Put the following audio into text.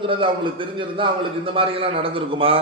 அவங்களுக்கு தெரிஞ்சிருந்தா அவங்களுக்கு இந்த மாதிரி எல்லாம் நடந்திருக்குமா?